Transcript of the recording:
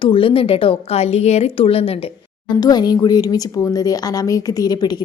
തുള്ളുന്നുണ്ട് കേട്ടോ, കലി കയറി തുള്ളുന്നുണ്ട്. നന്ദു അനിയും കൂടി ഒരുമിച്ച് പോകുന്നത് അനാമികയ്ക്ക് തീരെ പിടിക്കുന്നില്ല.